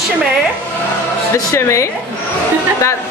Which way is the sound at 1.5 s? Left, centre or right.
Left.